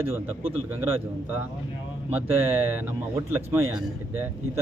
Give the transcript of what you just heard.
ಅಂತ, ಕೂತಲ್ ಗಂಗರಾಜು ಅಂತ, ಮತ್ತು ನಮ್ಮ ಒಟ್ಟು ಲಕ್ಷ್ಮಯ್ಯ ಅಂದ್ಬಿಟ್ಟಿದ್ದೆ. ಈ ಥರ.